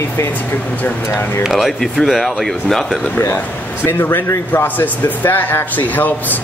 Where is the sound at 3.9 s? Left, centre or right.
Left.